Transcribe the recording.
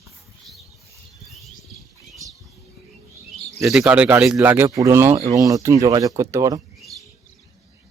যদি কারো গাড়ি লাগে পুরনো এবং নতুন, যোগাযোগ করতে পারো।